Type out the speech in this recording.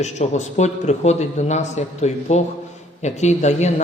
Що Господь приходить до нас як той Бог, який дає